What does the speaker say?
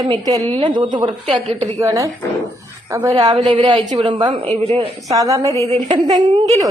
മുറ്റം എല്ലാം തൂത്ത് വൃത്തിയാക്കിയിട്ടിരിക്കുവാണ്. അപ്പോൾ രാവിലെ ഇവരെ അയച്ചു വിടുമ്പം ഇവർ സാധാരണ രീതിയിൽ എന്തെങ്കിലും.